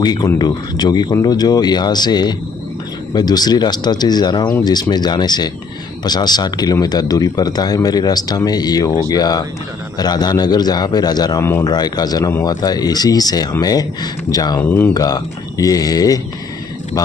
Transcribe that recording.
जोगीकुंडू जो यहाँ से मैं दूसरी रास्ता से जा रहा हूँ, जिसमें जाने से 50-60 किलोमीटर दूरी पड़ता है मेरे रास्ता में। ये हो गया राधानगर, जहाँ पे राजा राम मोहन राय का जन्म हुआ था। इसी से हमें जाऊँगा। ये है।